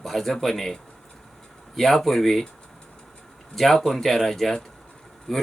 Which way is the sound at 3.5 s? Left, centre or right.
Centre.